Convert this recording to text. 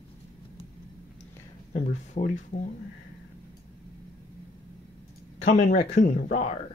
Number 44. Common Raccoon, rar.